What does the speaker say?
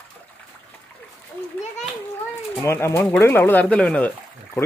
മോൻ കൊടുക്കില്ല, അവള് തരത്തില്ല. പിന്നെ അത്.